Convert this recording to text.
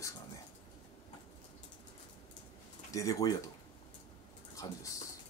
ですからね。出てこいやと感じです。